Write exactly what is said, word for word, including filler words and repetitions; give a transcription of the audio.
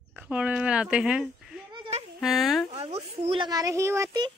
खाने बनाते हैं। हाँ और वो फूल लगा रही हुआ थी।